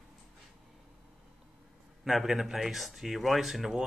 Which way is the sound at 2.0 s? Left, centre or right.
Centre.